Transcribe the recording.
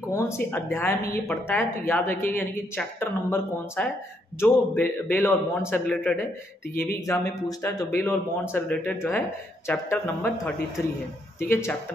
कौन से अध्याय में ये पढ़ता है, तो याद रखिएगा यानी कि चैप्टर नंबर कौन सा है जो बेल और बॉन्ड से रिलेटेड है, तो ये भी एग्जाम में पूछता है। तो बेल और बॉन्ड से रिलेटेड जो है चैप्टर नंबर 33 है, ठीक है, चैप्टर।